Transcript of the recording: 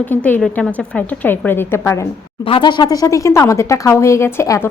কিন্তু এই লইট্টা মাছের ফ্রাইটা ট্রাই করে দেখতে পারেন। ভাজার সাথে সাথে কিন্তু আমাদেরটা খাওয়া হয়ে গেছে। এত।